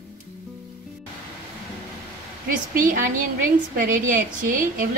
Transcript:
Crispy onion rings இப்போ ready ஆயிடுச்சு. எவ்வளோ